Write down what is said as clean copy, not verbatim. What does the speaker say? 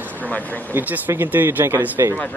Threw my drink. You just freaking threw your drink at his face.